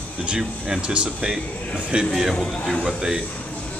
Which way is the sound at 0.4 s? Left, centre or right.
Centre.